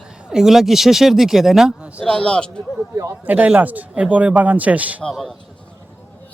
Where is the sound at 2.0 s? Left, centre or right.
Centre.